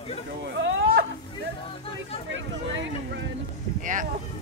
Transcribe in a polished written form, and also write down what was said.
Yeah.